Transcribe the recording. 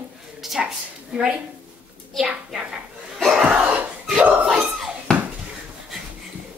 To text. You ready? Yeah, okay. Pillow fights!